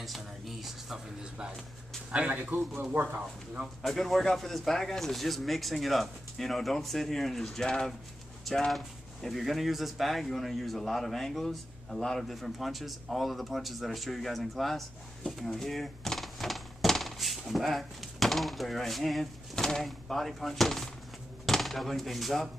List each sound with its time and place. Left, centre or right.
0.0 s a sound: centre
2.1 s speech: right
2.9 s speech: right
3.8 s speech: centre